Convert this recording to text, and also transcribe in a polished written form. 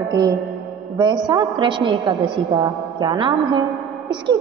के वैशाख कृष्ण एकादशी का क्या नाम है? इसकी।